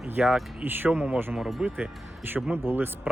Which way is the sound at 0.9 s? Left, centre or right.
Right.